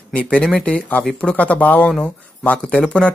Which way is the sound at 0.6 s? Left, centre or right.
Left.